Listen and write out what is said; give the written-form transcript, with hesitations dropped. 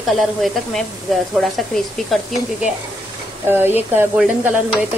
Colour हुए तक मैं थोड़ा सा क्रिस्पी करती हूँ, क्योंकि ये गोल्डन कलर हुए तो।